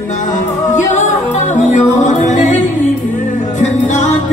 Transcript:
Your name cannot.